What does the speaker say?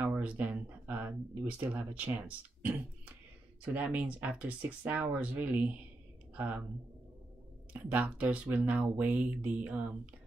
Hours, then we still have a chance. So that means after 6 hours, really, doctors will now weigh the